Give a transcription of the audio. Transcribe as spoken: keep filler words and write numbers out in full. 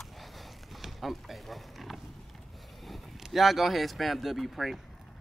I'm, hey, bro. Y'all go ahead and spam W prank.